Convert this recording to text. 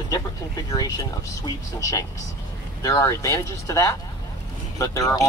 A different configuration of sweeps and shanks. There are advantages to that, but there are